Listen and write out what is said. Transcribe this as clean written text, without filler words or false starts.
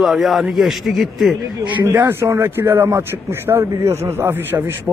Yani geçti gitti. Şimdiden sonrakiler ama çıkmışlar biliyorsunuz, afiş afiş.